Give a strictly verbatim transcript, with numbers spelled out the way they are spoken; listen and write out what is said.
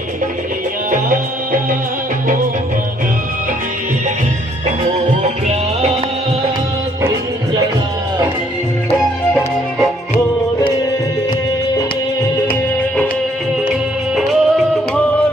मेरे यार को मना दे, ओ प्यार फिर जगा दे। भोले।